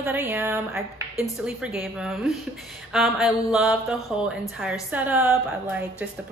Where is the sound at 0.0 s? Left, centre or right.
Centre.